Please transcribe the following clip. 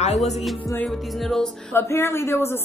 I wasn't even familiar with these noodles. Apparently there was a